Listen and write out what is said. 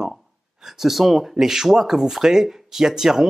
Ce sont les choix que vous ferez qui attireront